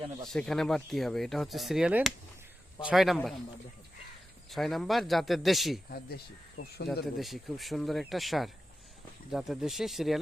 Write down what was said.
সেখানে বাড়তি হবে। এটা হচ্ছে সিরিয়ালের 6 নাম্বার। 6 নাম্বার, জাতের দেশি। হ্যাঁ, দেশি, খুব সুন্দর। জাতের দেশি, খুব সুন্দর একটা সার, জাতের দেশি সিরিয়াল।